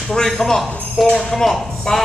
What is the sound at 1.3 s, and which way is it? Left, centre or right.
Music, centre.